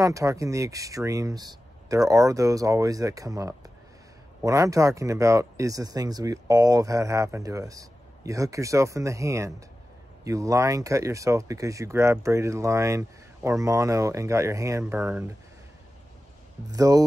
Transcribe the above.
Not talking the extremes. There are those always that come up. What I'm talking about is the things we all have had happen to us. You hook yourself in the hand. You line cut yourself because you grabbed braided line or mono and got your hand burned. Those